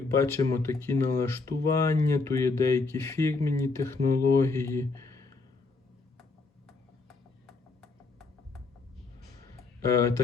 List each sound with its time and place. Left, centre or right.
0.1 s speech: centre
6.7 s a sound: centre
9.8 s speech: centre